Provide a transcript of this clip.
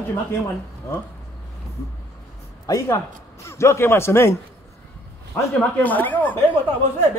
Anje make man. Huh? Ayika. Jo ke man semen. Anje make man. No, be mo ta bo se.